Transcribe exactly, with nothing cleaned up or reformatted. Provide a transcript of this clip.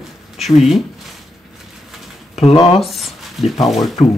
three plus the power two.